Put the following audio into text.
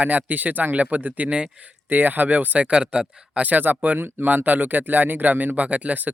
आणि अतिशय चांगल्या पद्धतीने ते हा व्यवसाय करतात. अशाच आपण माण तालुक्यातल्या आणि ग्रामीण भागातल्या.